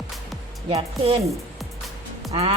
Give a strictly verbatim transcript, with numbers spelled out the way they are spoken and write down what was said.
อย่าขึ้น อ่า